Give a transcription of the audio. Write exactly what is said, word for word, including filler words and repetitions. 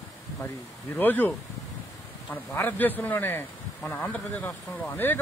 మరి ఈరోజు మన భారతదేశంలోనే మన ఆంధ్రప్రదేశ్ రాష్ట్రంలో అనేక.